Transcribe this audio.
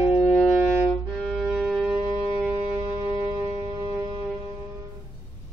(no speech)